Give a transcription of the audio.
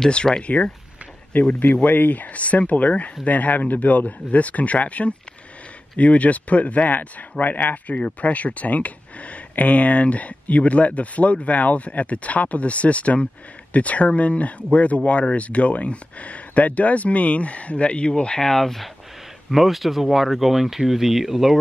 This right here. It would be way simpler than having to build this contraption. You would just put that right after your pressure tank, and you would let the float valve at the top of the system determine where the water is going. That does mean that you will have most of the water going to the lower